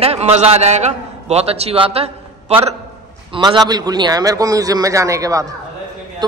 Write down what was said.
मज़ा आ जाएगा, बहुत अच्छी बात है, पर मज़ा बिल्कुल नहीं आया मेरे को म्यूजियम में जाने के बाद। तो।